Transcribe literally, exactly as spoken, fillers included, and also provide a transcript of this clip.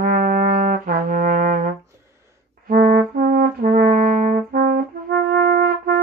(no speech)